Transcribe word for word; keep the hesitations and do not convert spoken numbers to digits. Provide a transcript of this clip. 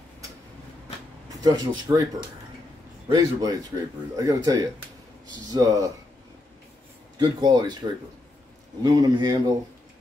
Professional scraper, razor blade scraper. I gotta tell you, this is a good quality scraper. Aluminum handle.